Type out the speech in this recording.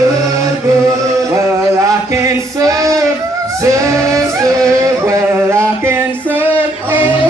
Good, good. Well, I can serve, serve, serve. Well, I can serve. Oh.